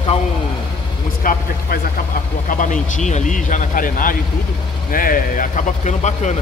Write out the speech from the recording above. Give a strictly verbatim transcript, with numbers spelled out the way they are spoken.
Um, um escape que faz o acabamentinho ali, já na carenagem e tudo, né? Acaba ficando bacana.